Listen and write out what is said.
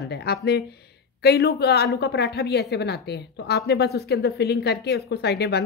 है। आपने कई लोग आलू का पराठा भी ऐसे बनाते हैं, तो आपने बस उसके अंदर फिलिंग करके उसको साइडें बंद।